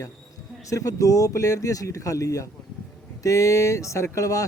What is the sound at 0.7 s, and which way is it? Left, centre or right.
Speech, left.